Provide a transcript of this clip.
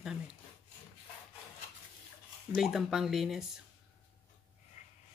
Namin. Blade ang panglinis.